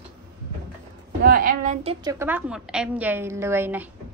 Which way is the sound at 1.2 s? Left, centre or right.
Right.